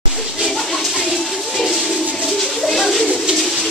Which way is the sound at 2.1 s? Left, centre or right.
Centre.